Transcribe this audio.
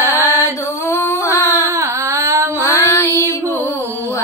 दुहा माई भुआ।